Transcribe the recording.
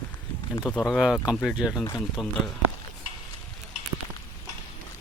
ఎంత త్వరగా కంప్లీట్ చేయడానికి అంత తొందరగా.